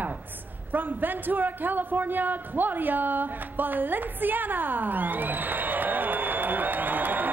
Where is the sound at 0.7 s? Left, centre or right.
Right.